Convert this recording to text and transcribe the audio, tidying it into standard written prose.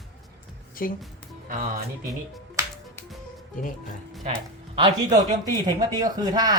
ชิง นี่ตีนี่ ทีนี้อ่ะ ใช่อาคิโตะโจมตีเทคเมื่อตีก็คือถ้า